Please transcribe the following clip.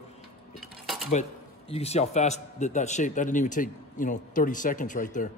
But you can see how fast that shape, that didn't even take, 30 seconds right there.